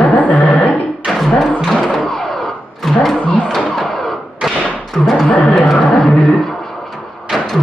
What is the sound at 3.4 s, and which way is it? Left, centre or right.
Music, centre.